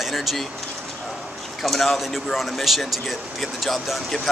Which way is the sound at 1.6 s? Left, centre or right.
Centre.